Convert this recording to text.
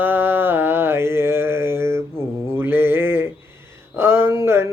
ફૂલે અંગન.